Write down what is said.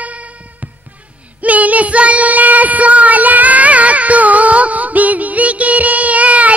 من صلى صلاته بالذكر.